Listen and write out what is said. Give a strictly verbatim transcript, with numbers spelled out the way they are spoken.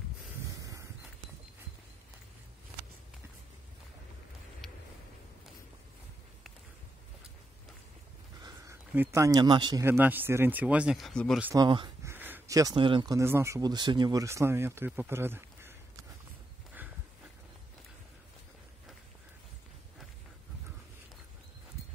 Вітання нашій глядачці Іринці Возняк з Борислава. Чесно, Іринко, не знав, що буду сьогодні в Бориславі, я тобі попередив.